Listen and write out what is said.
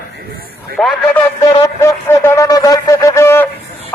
পর্যটকদের উদ্দেশ্যে জানানো যাইতেছে যে।